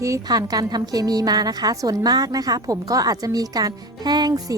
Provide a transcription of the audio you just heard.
ที่ผ่านการทำเคมีมานะคะ ส่วนมากนะคะ ผมก็อาจจะมีการแห้งเสี